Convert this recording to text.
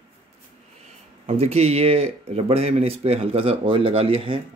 अब देखिए ये रबड़ है, मैंने इस पर हल्का सा ऑयल लगा लिया है।